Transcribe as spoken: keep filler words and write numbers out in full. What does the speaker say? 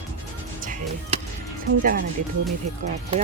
잘 성장하는 데 도움이 될 것 같고요.